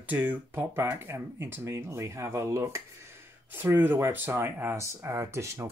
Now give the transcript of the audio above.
Do pop back and intermittently have a look through the website as additional